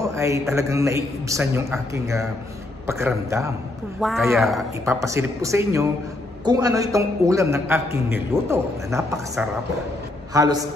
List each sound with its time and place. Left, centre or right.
0.0 s a man's voice: centre
4.0 s speech: centre
4.8 s a man's voice: centre
10.3 s a man's voice: centre